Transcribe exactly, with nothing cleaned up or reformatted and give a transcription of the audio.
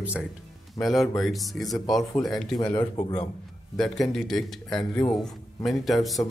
Website. Malwarebytes is a powerful anti-malware program that can detect and remove many types of